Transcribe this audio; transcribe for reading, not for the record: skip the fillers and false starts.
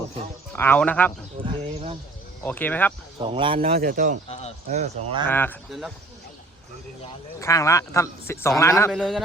เอานะครับ โอเคไหม โอเคไหมครับ 2 ล้านเนาะเสียโต้งเออ2 ล้าน ข้างละถ้า2 ล้านนะครับ ไปเลยก็